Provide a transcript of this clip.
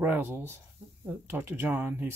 Brazzles. I talked to John. He